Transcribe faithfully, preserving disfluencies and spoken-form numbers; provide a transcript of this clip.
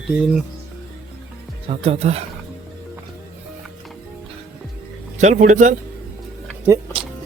तीन जातो आता. चल पुढे चल. ते.